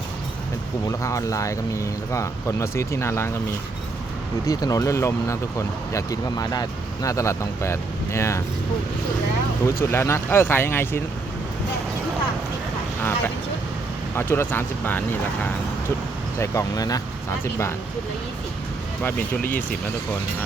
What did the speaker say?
เป็นกลุ่มลูกค้าออนไลน์ก็มี แล้วก็คนมาซื้อที่หน้าร้านก็มี อยู่ที่ถนนเลื่อนลมนะทุกคน อยากกินก็มาได้หน้าตลาดตองแปดเนี่ย ถูกที่สุดแล้ว ถูกสุดแล้วนะ เออขายยังไงชิ้น แบบชิ้น30ค่ะ ขายเป็นชุด เอาชุดละ30 บาทนี่ราคา ชุดใส่กล่องเลยนะ30 บาท ชุดละ20 ว่าบินชุดละ20นะทุกคน